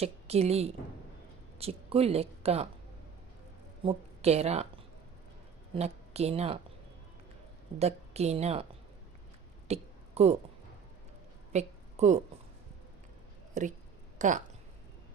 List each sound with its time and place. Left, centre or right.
0.0 s a woman's voice: right
3.8 s a woman's voice: right
5.7 s a woman's voice: right
7.8 s a woman's voice: right
9.6 s a sound: right
11.5 s a sound: right
13.5 s speech: right